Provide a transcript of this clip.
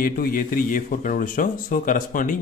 A2, A3, A4 கண்டுபிடிச்சிட்டோம். So corresponding.